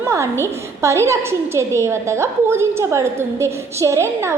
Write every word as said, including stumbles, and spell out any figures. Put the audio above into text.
ధర్మాన్ని పరిరక్షించే దేవతగా పూజించబడుతుంది. శరన్నవ.